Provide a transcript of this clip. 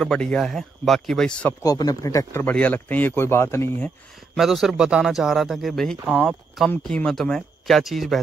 बढ़िया है। बाकी भाई सबको अपने अपने ट्रैक्टर बढ़िया लगते हैं, ये कोई बात नहीं है। मैं तो सिर्फ बताना चाह रहा था कि भाई आप कम कीमत में क्या चीज़ बेहतर।